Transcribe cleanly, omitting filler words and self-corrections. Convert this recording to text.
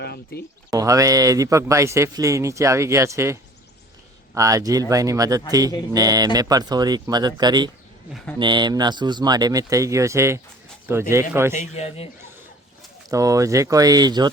તો હવે દીપકભાઈ સેફલી નીચે આવી ગયા છે આ જીલભાઈની મદદથી ને મેં પણ થોડીક મદદ કરી ને એમના શૂઝમાં ડેમેજ થઈ ગયો છે. તો જે કોઈ જો.